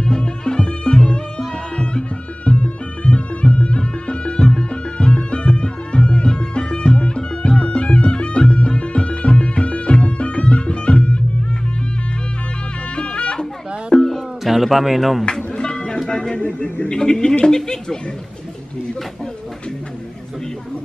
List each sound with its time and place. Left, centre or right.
0.0 s music: left
12.9 s music: left
13.9 s music: centre
14.4 s speech: centre
15.3 s music: centre
16.3 s speech: left
16.9 s a woman's voice: centre